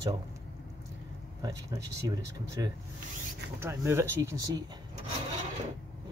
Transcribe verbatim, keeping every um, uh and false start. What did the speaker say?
All. In fact, you can actually see where it's come through. I'll try and move it so you can see.